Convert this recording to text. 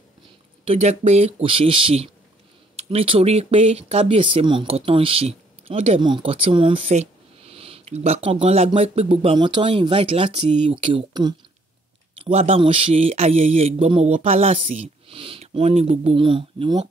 Tó jẹ́ pé kò ṣeé ṣe nítorí pé kábíyèsí mọ nǹkan tó ń ṣe, wọ́n dẹ̀ mọ nǹkan tí wọ́n ń fẹ́. Ìgbà kan gan la gbọ́ pé gbogbo àwọn tó ń invite láti òkè òkun wá bá wọn ṣe ayẹyẹ ìgbọ́mọwọ́ palace, wọ́n ní gbogbo wọn ni wọ́n.